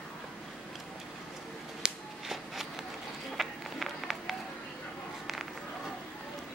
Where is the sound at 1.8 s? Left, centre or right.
Centre.